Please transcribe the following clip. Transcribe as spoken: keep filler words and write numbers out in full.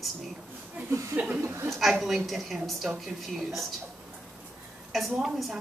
Me. I blinked at him, still confused. As long as I'm